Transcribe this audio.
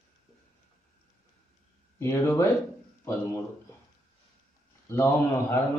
7/13. లవం హారంలో.